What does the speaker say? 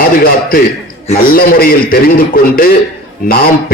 பாதுகாத்து நல்ல முறையில் தெரிந்து கொண்டு நாம்.